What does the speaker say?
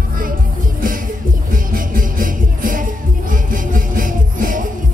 ไอ้กินกินที่กินที่กินที่